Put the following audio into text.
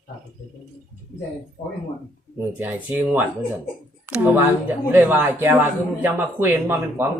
มึงจะให้สี่งวดว่าซั่น ก็ว่าเลยว่าแกว่าคือมึงจะมาคุยมันบ่เป็นของ